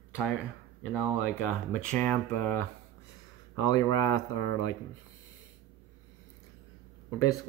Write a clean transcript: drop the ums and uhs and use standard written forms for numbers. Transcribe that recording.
You know, like Machamp, Poliwrath, or like, basically.